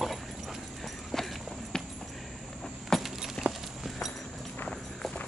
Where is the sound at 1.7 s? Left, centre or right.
Centre.